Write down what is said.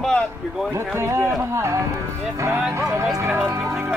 Up, you're going to county jail. If not, someone's gonna help you.